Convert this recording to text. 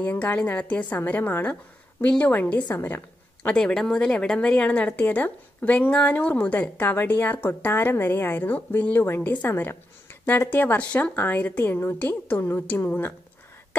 അയ്യങ്കാളി നടത്തിയ സമരമാണ് വില്ലുവണ്ടി സമരം. അതെവിടം മുതൽ എവിടം വരെയാണ് നടത്തിയത്? വെങ്ങാനൂർ മുതൽ കവടിയാർ കൊട്ടാരം വരെയായിരുന്നു വില്ലുവണ്ടി സമരം. നടത്തിയ വർഷം 1893.